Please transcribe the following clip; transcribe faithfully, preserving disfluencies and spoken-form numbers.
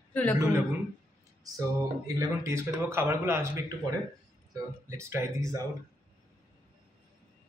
Blue Lagoon. So এগুলো এখন test করে দেবো, খাবারগুলো আসবে একটু পরে। So let's try this out.